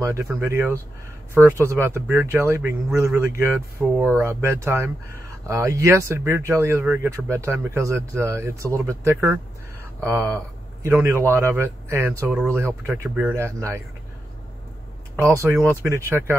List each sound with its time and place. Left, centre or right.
0.0 s speech: centre
15.1 s speech: centre